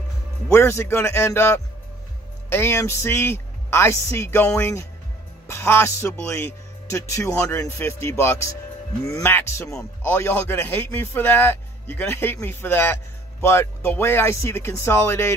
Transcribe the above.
Where's it going to end up? AMC, I see going possibly to 250 bucks maximum. All y'all going to hate me for that. You're going to hate me for that. But the way I see the consolidated